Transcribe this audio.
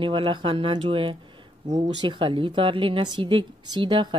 वाला खाना जो है वो उसे खाली उतार लेना, सीधा।